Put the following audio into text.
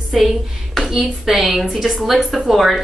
See, he eats things. He just licks the floor and